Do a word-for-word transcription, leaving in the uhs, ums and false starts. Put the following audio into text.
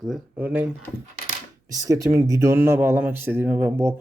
Örneğin bisikletimin gidonuna bağlamak istediğimde ben bu.